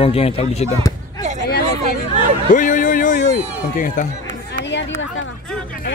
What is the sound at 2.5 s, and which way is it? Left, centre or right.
A man's voice, left.